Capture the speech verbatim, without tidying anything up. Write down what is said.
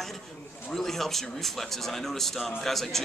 Really helps your reflexes, and I noticed um, guys like